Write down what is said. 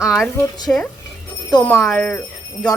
আর হচ্ছে তোমার।